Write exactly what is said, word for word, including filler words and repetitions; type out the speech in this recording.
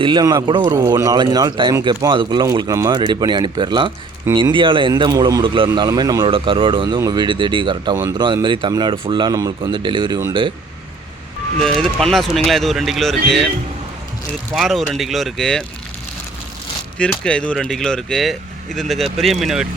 இல்லைன்னா கூட ஒரு நாலஞ்சு நாள் டைம் கேட்போம். அதுக்குள்ளே உங்களுக்கு நம்ம ரெடி பண்ணி அனுப்பிடலாம். இங்கே இந்தியாவில் எந்த மூலை முடுக்கில் இருந்தாலுமே நம்மளோட கருவாடு வந்து உங்கள் வீடு தேடி கரெக்டாக வந்துடும். அதுமாதிரி தமிழ்நாடு ஃபுல்லாக நம்மளுக்கு வந்து டெலிவரி உண்டு. இந்த இது பண்ணா சொன்னீங்களா, இது ஒரு ரெண்டு கிலோ இருக்குது. இது பாறை ஒரு ரெண்டு கிலோ இருக்குது. திருக்க இது ஒரு ரெண்டு கிலோ இருக்குது. இது இந்த பெரிய மீனை வெட்டு.